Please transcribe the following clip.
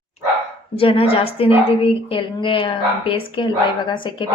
ಜನ ಜಾಸ್ತಿನೇ ಇದ್ದೀವಿ. ಹೆಂಗೆ ಬೇಸಿಗೆ ಅಲ್ವಾ ಇವಾಗ, ಸೆಕೆ.